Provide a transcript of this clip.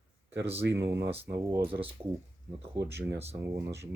Корзину у нас нового зразку, надходження самого.